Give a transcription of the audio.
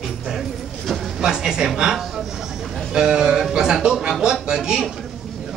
Pinter. Pas SMA, kelas 1 rapot bagi.